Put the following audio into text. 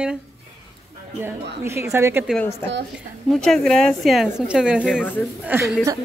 Mira. Ya, dije, sabía que te iba a gustar. Muchas gracias, muchas gracias. Feliz.